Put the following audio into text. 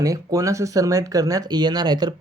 कोणास सन्मानित करण्यात येणार आहे? तर